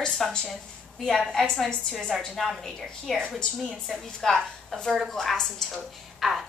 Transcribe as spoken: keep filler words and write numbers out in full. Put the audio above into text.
First function, we have x minus two as our denominator here, which means that we've got a vertical asymptote at